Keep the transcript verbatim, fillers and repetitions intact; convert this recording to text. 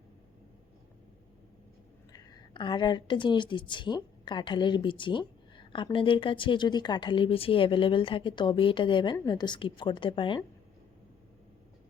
আর একটা জিনিস দিচ্ছি, কাঁঠালের বিচি। আপনাদের কাছে যদি কাঁঠালের বিচি অ্যাভেলেবেল থাকে তবে এটা দেবেন, নয়তো স্কিপ করতে পারেন।